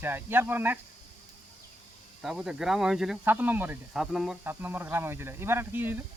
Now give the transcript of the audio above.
আচ্ছা, ইয়ার পরে নেক্সট? তারপরে গ্রাম হয়েছিল। 7 নম্বর এটা। 7 নম্বর। 7 নম্বর গ্রাম হয়েছিল। এবার একটা কি হয়েছিল?